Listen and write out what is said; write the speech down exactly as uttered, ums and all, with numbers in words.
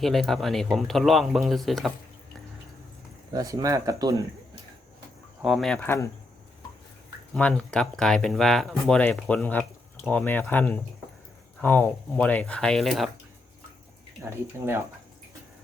ที่เลยครับ อันนี้ผมทดลองเบิ่งซื่อๆครับ เพื่อสิมากระตุ้น พ่อแม่พันธุ์ มันกลับกลายเป็นว่าบ่ได้ผลครับพ่อแม่พันธุ์ เฮาบ่ได้ไข่เลยครับ อาทิตย์หนึงแล้ว